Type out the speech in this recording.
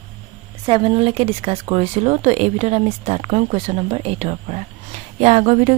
7লৈকে discuss কৰিছিলোঁ। তো এই ভিডিঅ'ত আমি ষ্টাৰ্ট কৰিম কুৱেশ্যন নম্বৰ 8ৰ পৰা। ইয়াৰ আগৰ ভিডিঅ'।